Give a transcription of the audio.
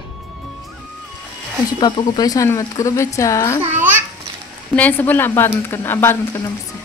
ऐसे पापा को परेशान मत करो बच्चा। नहीं ऐसा बोला, अब बात मत करना, अब बात मत करना मुझसे।